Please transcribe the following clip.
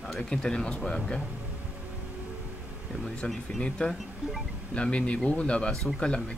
A ver quién tenemos por acá. De munición infinita. La minigun, la bazooka, la.